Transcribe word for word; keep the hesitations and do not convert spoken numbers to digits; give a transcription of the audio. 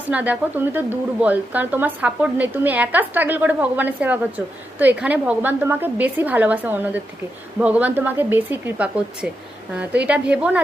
না। দেখো, তুমি তো দুর্বল, কারণ তোমার সাপোর্ট নেই, তুমি একা স্ট্রাগল করে ভগবানের সেবা করছো। তো এখানে ভগবান তোমাকে বেশি ভালোবাসে অন্যদের থেকে, ভগবান তোমাকে বেশি কৃপা করছে। তো এটা ভেবো না।